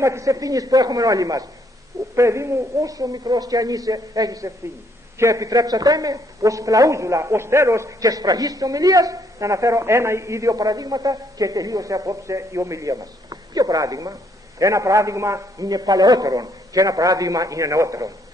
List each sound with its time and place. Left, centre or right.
0.0 s a man's voice: right
2.1 s a man's voice: right
15.6 s a man's voice: right